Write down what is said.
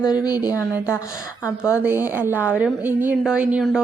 ഒരു വീഡിയോ ആണ് കേട്ടോ. അപ്പോൾ അത് എല്ലാവരും ഇനിയുണ്ടോ ഇനിയുണ്ടോ.